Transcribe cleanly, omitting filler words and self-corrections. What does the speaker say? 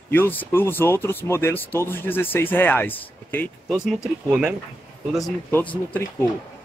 E os outros modelos todos R$ 16, ok? Todos no tricô, né? Todos no tricô.